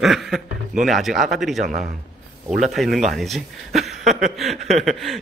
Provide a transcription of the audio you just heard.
너네 아직 아가들이잖아. 올라타 있는 거 아니지?